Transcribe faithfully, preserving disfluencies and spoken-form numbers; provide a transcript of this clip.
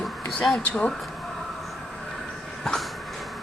Çok güzel, çok.